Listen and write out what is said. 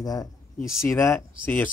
That you see that? See, it's